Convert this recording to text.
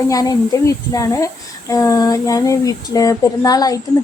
ഞാൻ എന്റെ വീട്ടിലാണ്. ഞാൻ വീട്ടിൽ പെരുന്നാളായിട്ട്.